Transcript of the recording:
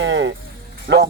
ร่วม